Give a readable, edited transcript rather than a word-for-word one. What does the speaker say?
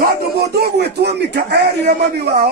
Tondũ mũndũ ũgwĩtwo Mika erire mami wao.